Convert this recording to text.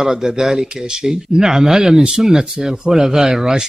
ورد ذلك يا شيخ؟ نعم، هذا من سنة الخلفاء الراشدين.